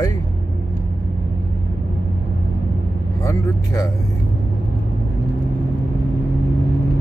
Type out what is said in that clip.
100K.